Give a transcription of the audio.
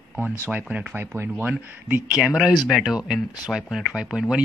on SwipeConnect 5.1. The camera is better in SwipeConnect 5.1.